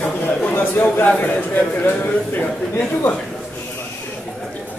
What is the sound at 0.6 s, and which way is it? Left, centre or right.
Speech, left.